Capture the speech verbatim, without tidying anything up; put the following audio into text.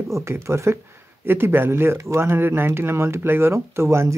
Okay, perfect. यति भ्यालुले one hundred नाइन्टिनलाई multiply गरौँ त वान।